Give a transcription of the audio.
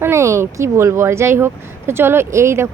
মানে কি বলবো আর, যাই হোক। তো চলো এই দেখো।